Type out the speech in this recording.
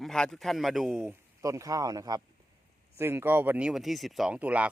ผมพาทุกท่านมาดูต้นข้าวนะครับ ซึ่งก็วันนี้วันที่ 12 ตุลา